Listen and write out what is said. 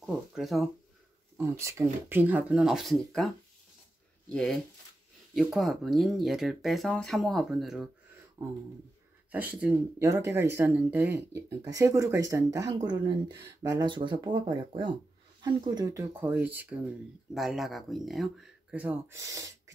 그래서 지금 빈 화분은 없으니까 얘 6호 화분인 얘를 빼서 3호 화분으로 사실은 여러 개가 있었는데, 그러니까 세 그루가 있었는데 한 그루는 말라 죽어서 뽑아버렸고요. 한 그루도 거의 지금 말라가고 있네요. 그래서.